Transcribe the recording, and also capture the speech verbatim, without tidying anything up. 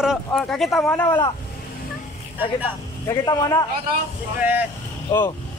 Oh, kakita mo na wala? Kakita, kakita mo na? Oh.